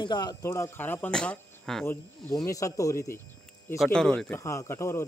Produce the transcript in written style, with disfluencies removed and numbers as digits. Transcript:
का थोड़ा खारापन था और भूमि सख्त हो रही थी, कठोर हो रही थी। हाँ, कठोर हो।